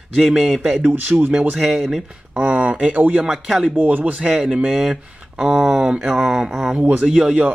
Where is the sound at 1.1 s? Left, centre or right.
Right.